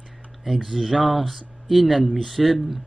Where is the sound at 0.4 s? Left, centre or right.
Centre.